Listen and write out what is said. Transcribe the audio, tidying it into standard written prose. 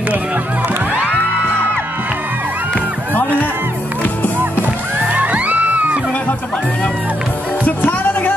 ด้วยนะครับ พร้อมนะฮะ ซึ่งไม่ค่อยเข้าจังหวะนะครับ สุดท้ายแล้วนะครับ